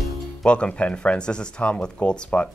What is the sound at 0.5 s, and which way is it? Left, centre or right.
Speech, left.